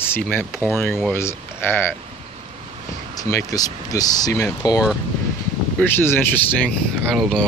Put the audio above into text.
Cement pouring was at to make this cement pour, which is interesting. I don't know.